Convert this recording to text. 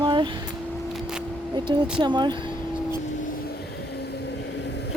এটা হচ্ছে আমার।